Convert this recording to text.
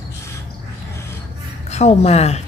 เข้ามา